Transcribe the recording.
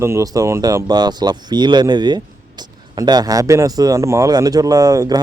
చూస్తూ ఉంటే అబ్బా అసలు ఆ ఫీల్ అనేది, అంటే ఆ హ్యాపీనెస్, అంటే మామూలుగా అన్ని చోట్ల విగ్రహం.